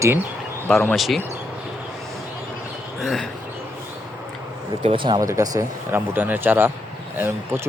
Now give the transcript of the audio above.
12 মাসি। দেখতে পাচ্ছেন আমাদের কাছে রামবুটানের চারা এবং প্রচুর।